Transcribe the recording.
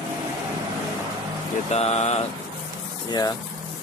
Kita ya.